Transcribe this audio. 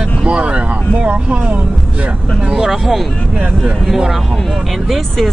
Morejón. Morejón. Yeah. Morejón. Yeah. Morejón. And this is